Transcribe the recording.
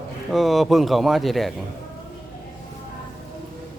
เออเพิ่งเข้ามาทีแรก